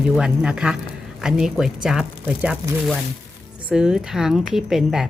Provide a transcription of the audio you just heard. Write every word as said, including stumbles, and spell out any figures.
ยวนนะคะ อันนี้ก๋วยจั๊บก๋วยจั๊บยวน ซื้อทั้งที่เป็นแบบ